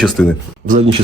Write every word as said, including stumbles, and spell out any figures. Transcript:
Частини. В задній частині.